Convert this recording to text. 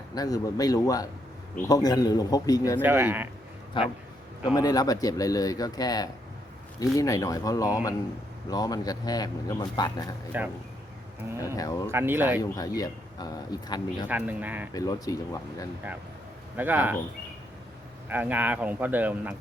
นั่นคือไม่รู้ว่าหลวงพ่อเงินหรือหลวงพ่อพิงค์เลยไม่ได้ ใช่ไหมฮะ ครับ ก็ไม่ได้รับบาดเจ็บอะไรเลย ก็แค่นิดๆหน่อยๆเพราะล้อมันกระแทกเหมือนกับมันปัดนะฮะไอ้ตรงแถวแถว คันนี้เลย ขายงขาเหยียบอีกคันหนึ่งครับ อีกคันหนึ่งนะฮะ เป็นรถสี่จังหวะเหมือนกัน ครับ แล้วก็ ครับผม งาของหลวงพ่อเดิมหนัง